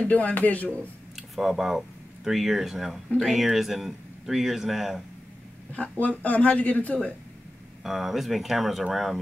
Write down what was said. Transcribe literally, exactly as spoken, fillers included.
Doing visuals? For about three years now. Okay. Three years and three years and a half. How, what, um, how'd you get into it? Um, it's been cameras around me.